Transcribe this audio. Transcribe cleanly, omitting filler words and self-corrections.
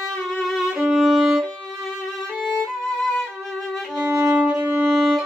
(no speech)